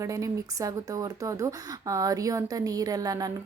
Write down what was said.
Mix ಆಗುತ್ತೆ ಹೊರತು ಅದು ಹರಿಯೋಂಥ ನೀರಲ್ಲ. ನನಗೂ.